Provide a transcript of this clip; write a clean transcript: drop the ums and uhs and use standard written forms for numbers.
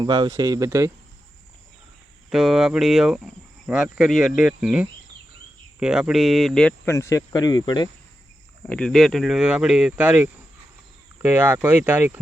ભાવ છે એ બધોય. તો આપણી વાત કરીએ ડેટની, કે આપણી ડેટ પણ ચેક કરવી પડે. એટલે ડેટ એટલે આપણી તારીખ, કે આ કઈ તારીખ.